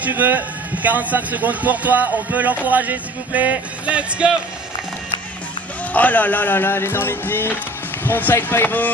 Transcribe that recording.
Tu veux, 45 secondes pour toi, on peut l'encourager s'il vous plaît. Let's go. Oh là là là là, l'énorme indy. Frontside 5.